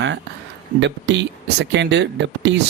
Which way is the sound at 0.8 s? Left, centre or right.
Right.